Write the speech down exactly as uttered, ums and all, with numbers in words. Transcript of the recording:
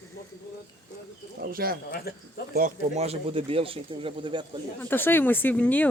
Та вже Бог поможе, буде більше, і то вже буде ветко ліпше. А то що йому сім днів?